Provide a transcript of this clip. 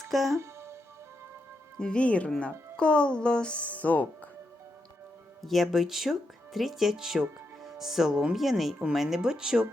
Вірно, колосок. Я бичок третячок, солом'яний у мене бочок.